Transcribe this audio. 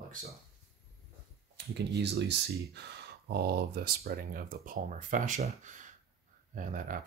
Like so. You can easily see all of the spreading of the palmar fascia and that.